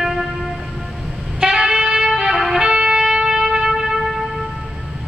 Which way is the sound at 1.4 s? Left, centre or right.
Centre.